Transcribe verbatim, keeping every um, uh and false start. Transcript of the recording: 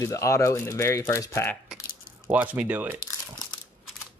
Do the auto in the very first pack. Watch me do it.